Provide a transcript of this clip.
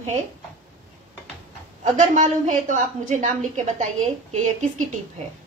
है? अगर मालूम है तो आप मुझे नाम लिख के बताइए कि ये किसकी टिप है।